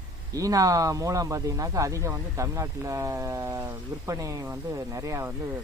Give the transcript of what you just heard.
ஈனா மூலம் பார்த்தீங்கன்னாக்கா அதிகம் வந்து தமிழ்நாட்டில் விற்பனை வந்து நிறையா வந்து.